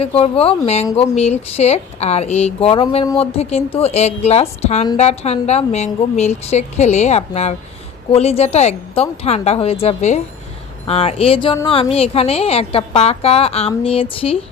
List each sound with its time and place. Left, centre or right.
0.0 s a woman's voice: left